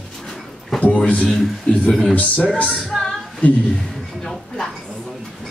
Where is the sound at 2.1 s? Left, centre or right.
Left.